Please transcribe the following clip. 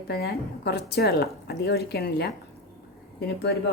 ഇപ്പം ഞാൻ കുറച്ച് വെള്ളം, അധികം ഒഴിക്കണില്ല. ഇതിനിപ്പോൾ ഒരു